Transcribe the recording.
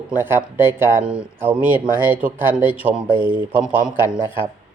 นะครับ ได้การเอามีดมาให้ทุกท่านได้ชมไปพร้อมๆกันนะครับ